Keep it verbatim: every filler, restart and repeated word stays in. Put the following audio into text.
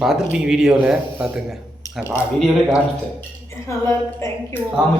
பார்த்துருப்பீங்க வீடியோவில், பார்த்துங்க. நான் வீடியோவிலே காமிச்சிட்டேன். நல்லா இருக்கு, thank you. ஆமாம்.